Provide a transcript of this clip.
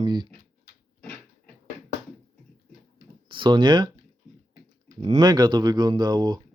Co nie? Mega to wyglądało.